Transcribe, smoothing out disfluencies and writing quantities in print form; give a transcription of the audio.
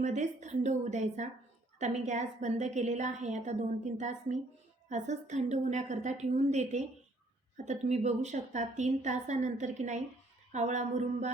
मध्येच थंड होऊ द्यायचा. आता मी गॅस बंद केलेला आहे. आता 2-3 तास मी असंच थंड होण्याकरता ठेवून देते. आता तुम्ही बघू शकता 3 तासानंतर की नाही आवळा मुरुंबा.